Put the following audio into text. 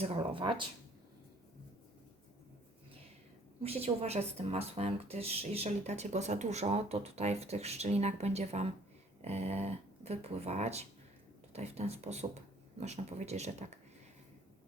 Zrolować. Musicie uważać z tym masłem, gdyż jeżeli dacie go za dużo, to tutaj w tych szczelinach będzie Wam wypływać. Tutaj w ten sposób można powiedzieć, że tak.